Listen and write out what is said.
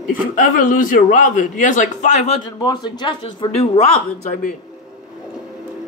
If you ever lose your Robin, he has like 500 more suggestions for new Robins, I mean.